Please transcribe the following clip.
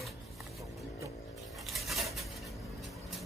2010.